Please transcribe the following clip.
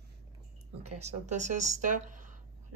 Okay, so this is the